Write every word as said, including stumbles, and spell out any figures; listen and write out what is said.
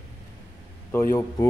Toyobo.